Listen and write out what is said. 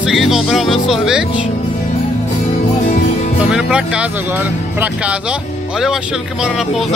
Consegui comprar o meu sorvete. Estamos indo pra casa agora. Pra casa, ó. Olha eu achando que moro na pousada.